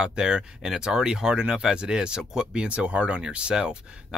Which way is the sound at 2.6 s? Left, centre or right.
Right.